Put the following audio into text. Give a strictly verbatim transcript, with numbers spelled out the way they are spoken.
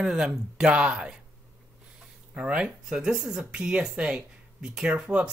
Of them die. All right, so this is a P S A. Be careful of